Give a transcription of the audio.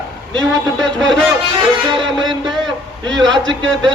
ನೀವು ದುಡ್ಡು ಹಚ್ಚಬಾರ್ದು. ಸರ್ಕಾರಮಯಿಂದು ಈ ರಾಜ್ಯಕ್ಕೆ.